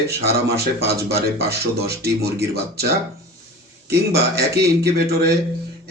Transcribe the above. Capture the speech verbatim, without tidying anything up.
সারা মাসে পাঁচবারে পাঁচশো দশটি মুরগির বাচ্চা, কিংবা একই ইনকিউবেটরে।